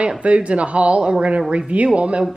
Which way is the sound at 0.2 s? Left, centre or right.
Right.